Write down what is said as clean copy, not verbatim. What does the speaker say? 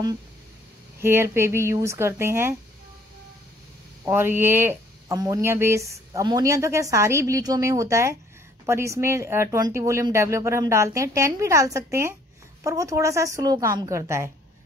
हम हेयर पे भी यूज़ करते हैं। और ये ammonia base, ammonia तो क्या सारी ब्लीचों में होता है, पर इसमें 20 वॉल्यूम डेवलपर हम डालते हैं, 10 भी डाल सकते हैं, पर वो थोड़ा सा स्लो काम करता है।